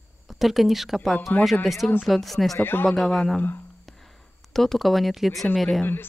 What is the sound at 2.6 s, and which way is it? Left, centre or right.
Speech, left.